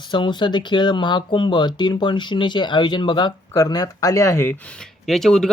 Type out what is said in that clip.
संसद खेळ महाकुंभ 3.0चे आयोजन बघा करण्यात आले आहे. याचे उद्घाटन.